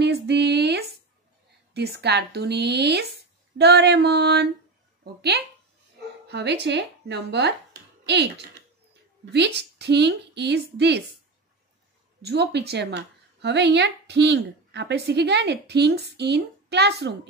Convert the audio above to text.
Is this? This cartoon is Doraemon. Okay, હવે છે number 8. Which thing is this? જુઓ પિક્ચરમાં. હવે અહીંયા થિંગ આપણે શીખી ગયા ને, things in classroom.